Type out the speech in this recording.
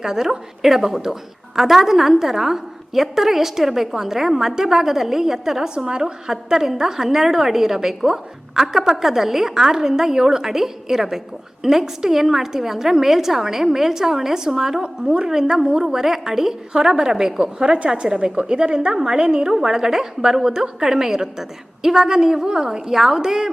ಬೇಕಾದರೂ ಇಡಬಹುದು. ಅದಾದ ನಂತರ ಎತ್ತರ ಎಷ್ಟಿರಬೇಕು ಅಂದರೆ, ಮಧ್ಯಭಾಗದಲ್ಲಿ ಎತ್ತರ ಸುಮಾರು 10ರಿಂದ 12 ಅಡಿ ಇರಬೇಕು. ಅಕ್ಕಪಕ್ಕದಲ್ಲಿ 6ರಿಂದ 7 ಅಡಿ ಇರಬೇಕು. ನೆಕ್ಸ್ಟ್ ಏನು ಮಾಡ್ತೀವಿ ಅಂದರೆ ಮೇಲ್ಛಾವಣೆ. ಮೇಲ್ಛಾವಣೆ ಸುಮಾರು 3ರಿಂದ 3.5 ಅಡಿ ಹೊರಬರಬೇಕು, ಹೊರಚಾಚಿರಬೇಕು. ಇದರಿಂದ ಮಳೆ ನೀರು ಒಳಗಡೆ ಬರುವುದು ಕಡಿಮೆ ಇರುತ್ತದೆ. ಇವಾಗ ನೀವು ಯಾವುದೇ